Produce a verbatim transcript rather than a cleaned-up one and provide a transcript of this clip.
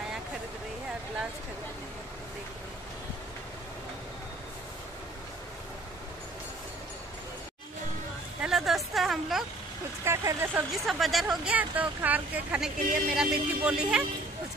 नया खरीद रही है और ब्लाउज खरीद रही है, तो देख रही है। हेलो दोस्तों, हम लोग फुचका खरीदे, सब्जी सब बाजार हो गया, तो खा के खाने के लिए मेरा बेटी बोली है।